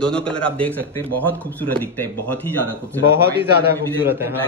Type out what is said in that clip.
दोनों कलर आप देख सकते हैं, बहुत खूबसूरत दिखता है, बहुत ही ज्यादा खूबसूरत, बहुत ही ज्यादा खूबसूरत है।